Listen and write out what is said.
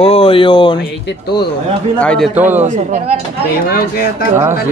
Pollo. Hay de todo. Hay de todo. Ah, sí.